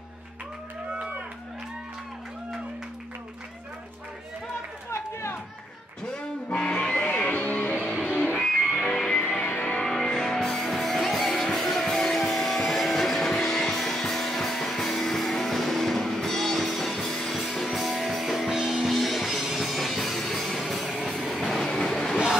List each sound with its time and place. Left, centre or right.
6.1 s music: centre
7.0 s music: left
8.5 s music: centre
9.5 s music: left
9.8 s music: centre
21.2 s train: centre